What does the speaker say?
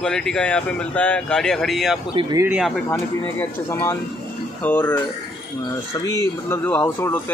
Quality का यहाँ पे मिलता है। गाड़ियाँ खड़ी हैं, आपको भीड़ यहाँ पे खाने पीने के अच्छे सामान और सभी मतलब जो हाउस होल्ड होते हैं।